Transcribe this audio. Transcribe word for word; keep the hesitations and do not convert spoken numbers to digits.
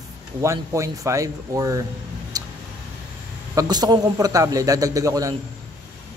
one point five or pag gusto kong komportable, dadagdag ako ng